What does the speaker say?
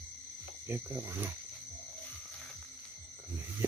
Tiếp các bạn ơi. Còn này.